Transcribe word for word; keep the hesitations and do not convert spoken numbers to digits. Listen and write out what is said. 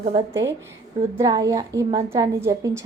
భగవతే రుద్రాయ ఈ మంత్రాన్ని జపించాలి.